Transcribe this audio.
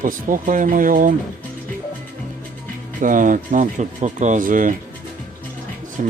Послухаємо його. Так, нам тут показує.